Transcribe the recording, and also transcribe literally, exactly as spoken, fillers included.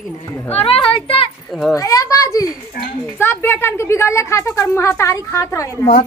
अरे होइते ए बाजी, सब बेटन के बिगड़ले खात, ओकर महतारी खात रहेला।